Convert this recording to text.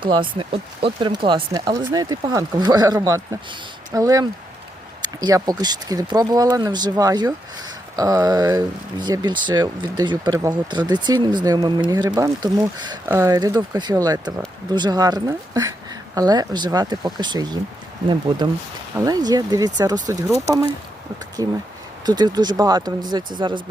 Класний, от прям класний. Але, знаєте, і поганка буває ароматна. Але я поки що таки не пробувала, не вживаю. Я більше віддаю перевагу традиційним, знайомим мені грибам, тому рядовка фіолетова дуже гарна, але вживати поки що її не буду. Але є, дивіться, ростуть групами отакими. Тут їх дуже багато, мені здається, зараз.